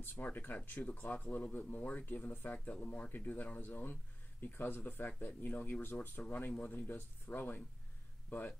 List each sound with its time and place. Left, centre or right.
0.0 s speech: left
6.2 s speech: left